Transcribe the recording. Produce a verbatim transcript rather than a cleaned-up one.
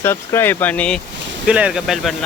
Subscribe பண்ணி கீழே இருக்க பெல் பட்டன்.